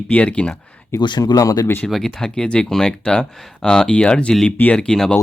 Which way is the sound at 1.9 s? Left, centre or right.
Centre.